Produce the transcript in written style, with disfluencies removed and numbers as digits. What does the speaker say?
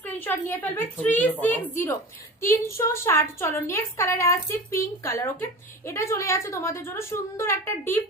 Screenshot নিয়ে ফেলবে। 360, 360। চলো, নেক্সট কালারে আসছে পিঙ্ক কালার, ওকে? এটা চলে যাচ্ছে তোমাদের জন্য সুন্দর একটা ডিপ।